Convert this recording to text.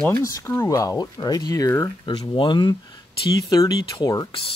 One screw out right here. There's one T30 Torx.